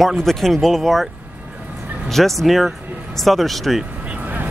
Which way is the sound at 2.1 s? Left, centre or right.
Centre.